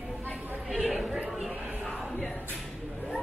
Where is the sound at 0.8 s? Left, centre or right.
Centre.